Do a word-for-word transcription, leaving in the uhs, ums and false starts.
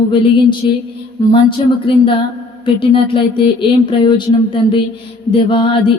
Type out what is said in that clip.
వెలిగించి మంచము క్రింద పెట్టినట్లయితే ఏం ప్రయోజనం తండ్రి? దేవా, అది.